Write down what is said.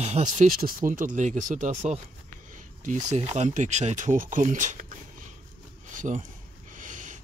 Was Festes drunter legen, sodass er diese Rampe gescheit hochkommt. So.